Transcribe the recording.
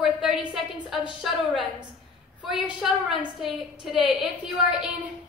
For 30 seconds of shuttle runs. For your shuttle runs today, if you are in